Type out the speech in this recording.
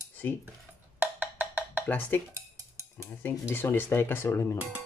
See? Plastic. I think this one is die-cast or aluminum.